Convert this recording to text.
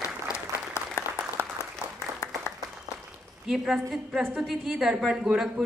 ये प्रस्तुति थी दर्पण गोरखपुर।